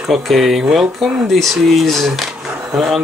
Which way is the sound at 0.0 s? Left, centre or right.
Centre.